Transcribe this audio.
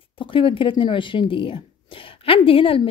تقريبا كده 22 دقيقة. عندي هنا.